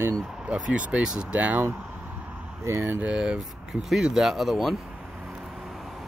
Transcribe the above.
In a few spaces down and have completed that other one.